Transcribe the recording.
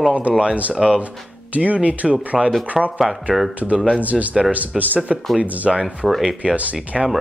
Along the lines of, do you need to apply the crop factor to the lenses that are specifically designed for APS-C cameras?